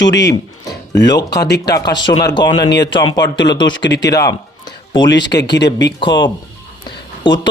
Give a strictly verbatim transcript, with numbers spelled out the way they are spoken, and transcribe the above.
চুরি, লক্ষাধিক টাকা সোনার গহনা নিয়ে চম্পট দিল দুষ্কৃতীরা, পুলিশকে ঘিরে বিক্ষোভ। উত্তর।